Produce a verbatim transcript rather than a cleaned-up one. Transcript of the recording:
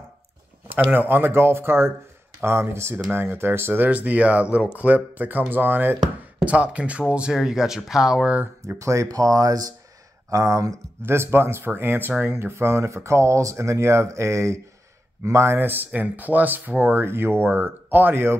I don't know, on the golf cart, um, you can see the magnet there. So there's the uh, little clip that comes on it. Top controls here, you got your power, your play, pause. Um, this button's for answering your phone if it calls. And then you have a minus and plus for your audio.